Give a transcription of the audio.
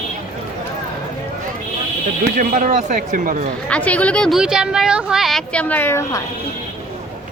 এটা দুই চেম্বারেরও আছে, এক চেম্বারেরও আছে। আচ্ছা, এগুলো কিন্তু দুই চেম্বারও হয়, এক চেম্বারেরও হয়।